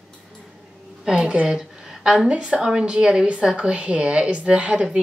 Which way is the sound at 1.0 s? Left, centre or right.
Centre.